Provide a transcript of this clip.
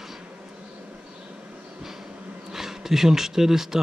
1400.